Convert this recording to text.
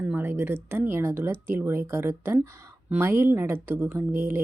மலை விருத்தன் எனதுளத்தில் உறை கருத்தன் மயில் நடத்து குகன் வேலே.